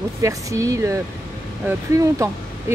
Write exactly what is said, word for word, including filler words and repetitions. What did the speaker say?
Votre persil, euh, plus longtemps. Et